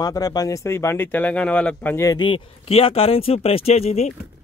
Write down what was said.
మాత్రమే పనిచేస్తుంది. ఈ బండి తెలంగాణ వాళ్ళకి పనిచేయదు. Kia Carens prestige ఇది.